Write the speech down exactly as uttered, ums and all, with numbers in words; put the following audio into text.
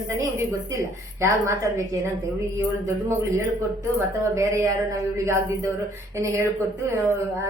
ಅಂತಾನೆ ಇವ್ರಿಗೆ ಗೊತ್ತಿಲ್ಲ, ಯಾರು ಮಾತಾಡ್ಬೇಕೇನಂತ. ಇವಳಿಗೆ ಇವಳು ದೊಡ್ಡ ಮಗಳು ಹೇಳ್ಕೊಟ್ಟು ಅಥವಾ ಬೇರೆ ಯಾರು ನಾವು ಇವಳಿಗೆ ಆಗದಿದ್ದವರು ಏನೋ ಹೇಳ್ಕೊಟ್ಟು.